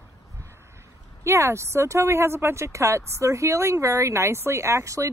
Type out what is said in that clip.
Yeah, so Toby has a bunch of cuts. They're healing very nicely, actually.